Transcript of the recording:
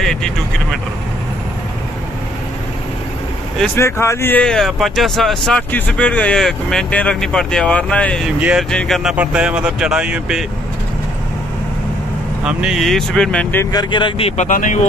82 kilometre. इसमें खाली ये 50-60 की स्पीड मेंटेन रखनी पड़ती है, वरना गियर चेंज करना पड़ता है, मतलब चढ़ाइयों पे। हमने यही स्पीड मेंटेन करके रख दी, पता नहीं वो।